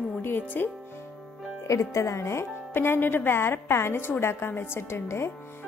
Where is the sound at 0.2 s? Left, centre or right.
Left.